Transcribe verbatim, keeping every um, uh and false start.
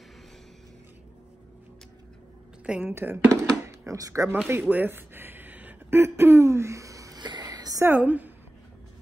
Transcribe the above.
Thing to you know, scrub my feet with. So.